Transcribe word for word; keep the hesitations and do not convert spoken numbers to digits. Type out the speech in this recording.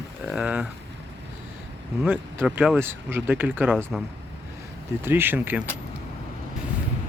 Е, вони траплялись вже декілька разів нам. Ті тріщинки.